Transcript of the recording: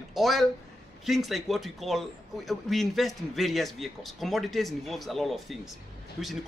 Oil, things like what we call, we invest in various vehicles. Commodities involves a lot of things, which